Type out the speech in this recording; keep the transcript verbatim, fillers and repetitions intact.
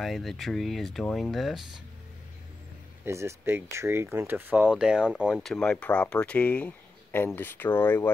The tree is doing this. Is this big tree going to fall down onto my property and destroy what